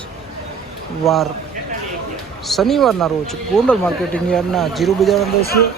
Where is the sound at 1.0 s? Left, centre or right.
Centre.